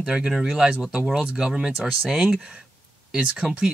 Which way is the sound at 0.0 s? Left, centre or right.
Centre.